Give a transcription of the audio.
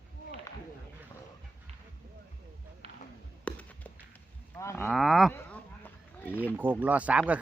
อ้าว ทีมโคกหล่อ 3 ก็